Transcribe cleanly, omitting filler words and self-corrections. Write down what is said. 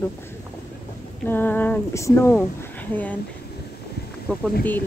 Nag-snow. Ayan. Kukunti.